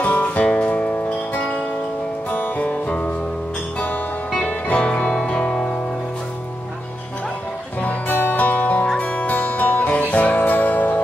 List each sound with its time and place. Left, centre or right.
0.0 s music: left
4.5 s music: left
7.8 s music: left